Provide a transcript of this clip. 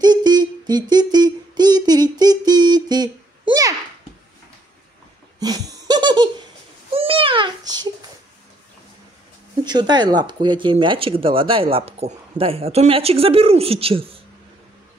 Ти-ти, ти-ти-ти, ти-ти-ти-ти-ти. Ня! Мячик. Ну что, дай лапку, я тебе мячик дала, дай лапку. Дай, а то мячик заберу сейчас.